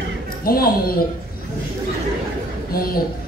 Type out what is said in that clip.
Mo mo mo. Mo.